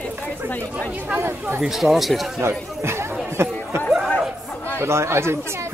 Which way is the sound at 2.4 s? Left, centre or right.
Right.